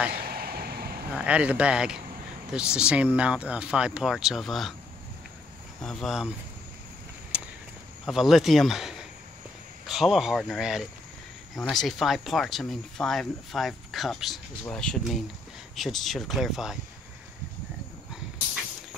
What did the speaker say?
I added a bag that's the same amount, 5 parts of a lithium color hardener added. And when I say 5 parts, I mean five cups is what I should mean. Should have clarified.